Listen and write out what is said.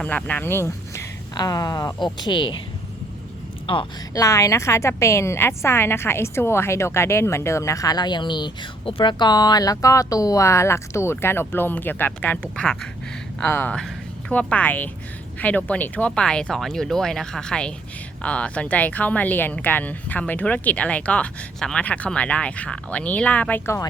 ำหรับน้ำนิ่ง โอเค อ๋อไลน์นะคะจะเป็น @ นะคะ H2O Hydro Garden เหมือนเดิมนะคะ เรายังมีอุปกรณ์แล้วก็ตัวหลักสูตรการอบรมเกี่ยวกับการปลูกผัก ทั่วไปไฮโดรโปนิกทั่วไปสอนอยู่ด้วยนะคะ ใคร สนใจเข้ามาเรียนกันทำเป็นธุรกิจอะไรก็สามารถทักเข้ามาได้ค่ะ วันนี้ลาไปก่อน.